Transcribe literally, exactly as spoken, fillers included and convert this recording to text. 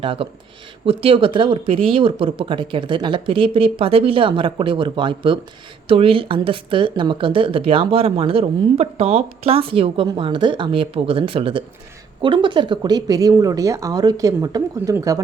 உண்டாகும். உத்தியோகத்தில் ஒரு பெரிய ஒரு பொறுப்பு கிடைக்கிறது, நல்ல பெரிய பெரிய பதவியில் அமரக்கூடிய ஒரு வாய்ப்பு, தொழில் அந்தஸ்து, நமக்கு வந்து இந்த வியாபாரமானது ரொம்ப டாப் கிளாஸ் யோகமானது அமையப்போகுதுன்னு சொல்லுது. குடும்பத்தில் இருக்கக்கூடிய பெரியவங்களுடைய ஆரோக்கியம் மட்டும் கொஞ்சம் கவனம்.